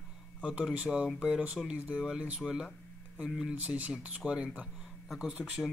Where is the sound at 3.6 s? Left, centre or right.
Right.